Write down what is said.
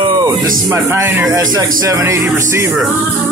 This is my Pioneer SX780 receiver.